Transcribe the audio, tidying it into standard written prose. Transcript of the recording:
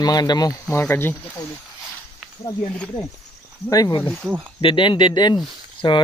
Mga damo, mga kaji. Ay, buta. Dead end, dead end. So,